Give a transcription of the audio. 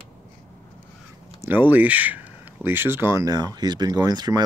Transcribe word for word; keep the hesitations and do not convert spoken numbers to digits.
No leash. Leash is gone now. He's been going through my